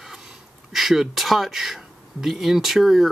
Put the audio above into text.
should touch the interior